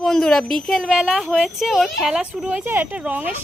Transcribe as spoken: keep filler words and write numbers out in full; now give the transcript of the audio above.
বন্ধুরা, বিকেলবেলা হয়েছে, ওর খেলা শুরু হয়েছে, আর একটা রঙের।